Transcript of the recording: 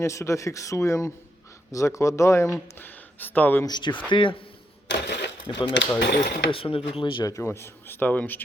Сюди фіксуємо, закладаємо, ставимо штифти. Не пам'ятаю, десь вони тут лежать. Ось. Ставимо штифти.